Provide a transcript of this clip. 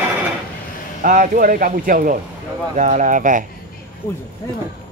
À, chú ở đây cả buổi chiều rồi. Giờ là về. Ui giời, thế mà.